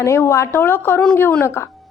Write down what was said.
वाटोळं करून घेऊ नका.